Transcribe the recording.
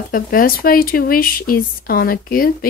The best way to wish is on a good.